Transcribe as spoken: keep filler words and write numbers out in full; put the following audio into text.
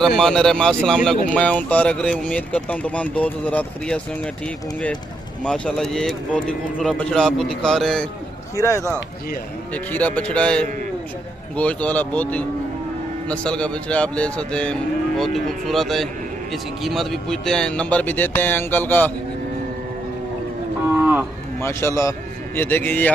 रहमान रहीम। अस्सलाम वालेकुम, मैं हूं तारक रहीम। उम्मीद करता हूं तमाम दोस्त हज़रात खैरियत से होंगे, ठीक होंगे। माशाल्लाह ये एक बहुत ही खूबसूरत बछड़ा आपको दिखा रहे हैं। खीरा है ना? जी हाँ, ये खीरा बछड़ा है, गोश्त वाला, बहुत ही नस्ल का बछड़ा आप ले सकते हैं, बहुत ही खूबसूरत है। इसकी कीमत भी पूछते हैं, नंबर भी देते हैं अंकल का। माशाल्लाह ये देखिए ये।